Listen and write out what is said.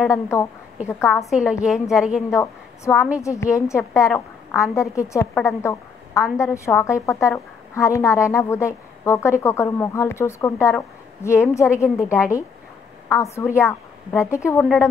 ఉండడంతో ఇక కాశీలో ఏం జరిగిందో, స్వామీజీ ఏం చెప్పారో అందరికీ చెప్పడంతో అందరూ షాక్ అయిపోతారు. హరినారాయణ, ఉదయ్ ఒకరికొకరు మొహాలు చూసుకుంటారు. ఏం జరిగింది డాడీ? ఆ సూర్య బ్రతికి ఉండడం.